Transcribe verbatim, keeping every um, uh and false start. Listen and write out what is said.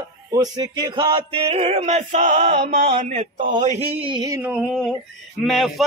उसकी खातिर मैं सामान तौहीन हूँ। मैं।